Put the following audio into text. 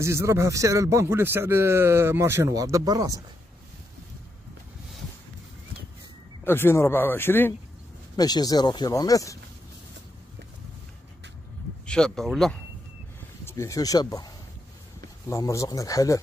عزيز ضربها في سعر البنك ولا في سعر marché noir، دبر راسك. 2024 ماشي 0 كيلومتر، شابه ولا؟ Bien sûr شابه. اللهم ارزقنا الحلال.